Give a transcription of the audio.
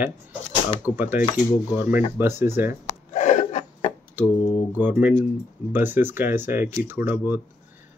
आपको पता है कि वो गवर्नमेंट बसेस है, तो गवर्नमेंट बसेस का ऐसा है कि थोड़ा बहुत।